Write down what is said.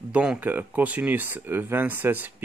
Donc cosinus 27 pi.